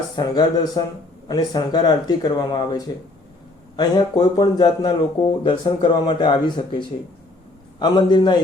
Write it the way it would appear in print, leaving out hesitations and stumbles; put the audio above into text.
શણગાર દર્શન અને શણગાર આરતી કરવામાં આવે છે. અહીંયા કોઈ પણ જાતના લોકો દર્શન કરવા માટે આવી શકે છે. આ મંદિરના.